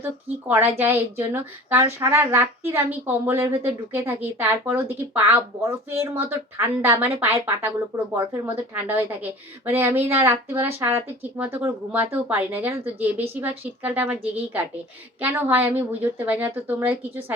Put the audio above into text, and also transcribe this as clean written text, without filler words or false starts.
তো কি করা যায় এর জন্য? কারণ সারা রাত্রির আমি কম্বলের ভেতর ঢুকে থাকি, তারপরেও দেখি পা বরফের মতো ঠান্ডা, মানে পায়ের পাতাগুলো পুরো বরফের মতো ঠান্ডা হয়ে থাকে। মানে আমি না রাত্রিবেলা সারা রাত্রি ঠিক মতো করে ঘুমাতেও পারি না, জানো তো, যে বেশিরভাগ শীতকালটা আমার জেগেই কাটে। কেন হয় আমি বুঝে উঠতে পারি না। তো তোমরা কিছু।